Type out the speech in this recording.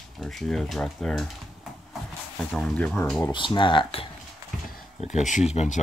There she is right there. I think I'm gonna give her a little snack because she's been so